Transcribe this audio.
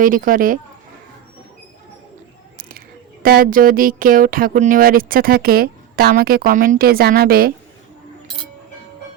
তৈরি করে। তা যদি কেউ ঠাকুর নেওয়ার ইচ্ছা থাকে তা আমাকে কমেন্টে জানাবে।